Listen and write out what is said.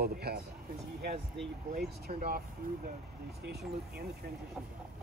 The path. Because he has the blades turned off through the station loop and the transition zone.